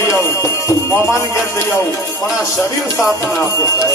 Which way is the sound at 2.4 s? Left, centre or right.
Left.